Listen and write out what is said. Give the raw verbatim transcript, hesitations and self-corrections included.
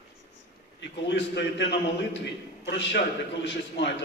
І коли стоїте на молитві, прощайте, коли щось маєте.